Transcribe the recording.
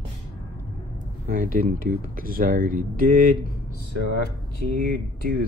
I didn't do because I already did. So after you do